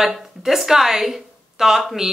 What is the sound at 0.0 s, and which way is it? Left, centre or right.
Speech, centre.